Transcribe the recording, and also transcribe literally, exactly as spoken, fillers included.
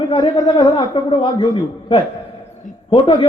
कार्यकर्ता कसा आपल्या कुठं वाघ घेऊन येऊ काय फोटो घेऊन.